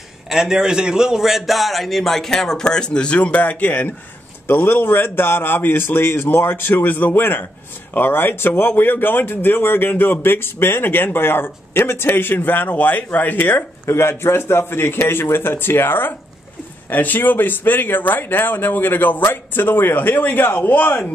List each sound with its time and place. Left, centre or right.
0.3 s a man's voice: centre; by 13.7 s left
13.8 s speech: left